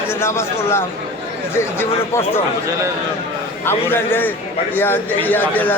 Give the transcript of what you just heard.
নামাজ পড়লাম, জীবনে প্রথম আবু ইয়া।